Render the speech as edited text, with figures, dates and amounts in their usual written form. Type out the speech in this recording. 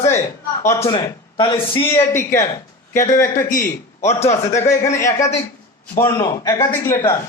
আছে? অর্থ নেই। তাহলে CAT cat, ক্যাটের একটা কি অর্থ আছে? দেখো এখানে একাধিক বর্ণ, একাধিক লেটার।